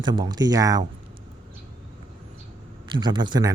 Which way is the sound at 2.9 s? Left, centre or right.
Centre.